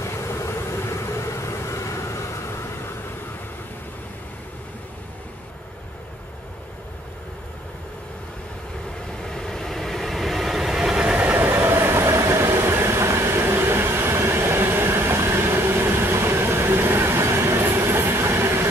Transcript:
(no speech)